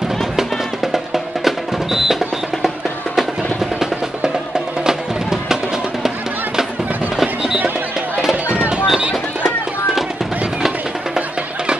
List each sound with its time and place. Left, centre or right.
0.9 s music: centre
4.8 s music: centre
8.5 s music: right